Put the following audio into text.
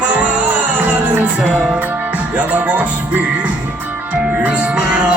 Bağlanınsa ya da boş bir yüzme.